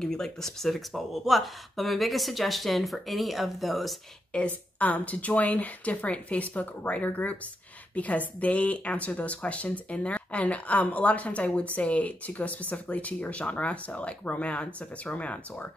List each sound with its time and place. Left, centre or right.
0.0 s speech: centre
4.5 s speech: left